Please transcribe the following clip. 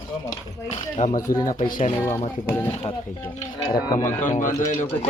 આ મજૂરીના પૈસા ને એવું આમાંથી બળીને ખાક થઈ ગયા. રકમ. મકાન બાંધવા એ લોકો.